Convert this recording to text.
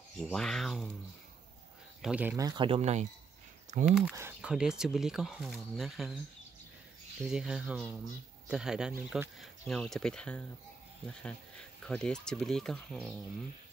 ว้าว ดอกใหญ่มาก ขอดมหน่อย โอ้ Cordes Jubilee ก็หอมนะคะ ดูสิคะหอม จะถ่ายด้านนั้นก็เงาจะไปทาบนะคะ Cordes Jubilee ก็หอม